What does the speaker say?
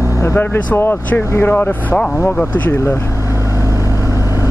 Det börjar bli svalt, 20 grader. Fan vad gott det kyler.